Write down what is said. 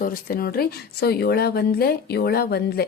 ತೋರಿಸ್ತೇನೆ ನೋಡ್ರಿ. ಸೊ ಏಳ ಒಂದ್ಲೆ ಏಳ ಒಂದ್ಲೆ.